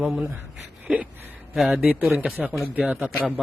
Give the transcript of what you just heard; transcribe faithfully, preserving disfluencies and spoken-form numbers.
Mo na. Kaya dito rin kasi ako nagtatrabaho.